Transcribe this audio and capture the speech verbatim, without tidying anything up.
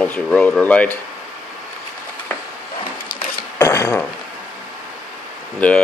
Multi-rotor light. The